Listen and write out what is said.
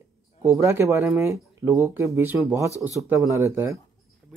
Cobra के बारे में लोगों के बीच में बहुत उत्सुकता बना रहता है।